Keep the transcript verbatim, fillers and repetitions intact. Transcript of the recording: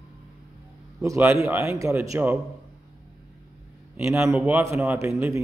Look, lady, I ain't got a job. And you know, my wife and I have been living.